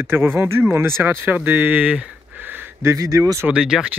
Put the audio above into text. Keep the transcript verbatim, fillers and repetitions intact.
Été revendu, mais on essaiera de faire des, des vidéos sur des gares qui